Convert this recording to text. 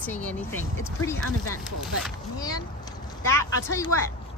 Seeing anything. It's pretty uneventful, but man, that, I'll tell you what,